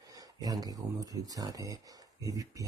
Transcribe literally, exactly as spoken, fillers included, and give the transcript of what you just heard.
e anche come utilizzare il V P N.